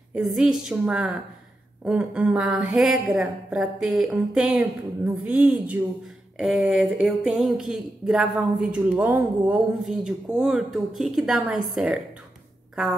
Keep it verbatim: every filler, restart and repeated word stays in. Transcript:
Existe uma, um, uma regra para ter um tempo no vídeo? É, eu tenho que gravar um vídeo longo ou um vídeo curto? O que que dá mais certo?